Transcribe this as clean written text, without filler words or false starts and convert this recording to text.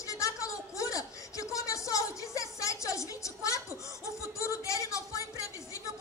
Lidar com a loucura que começou aos 17 aos 24, o futuro dele não foi imprevisível.